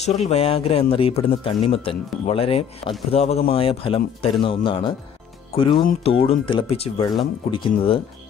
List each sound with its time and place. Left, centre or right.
0.0 s speech: left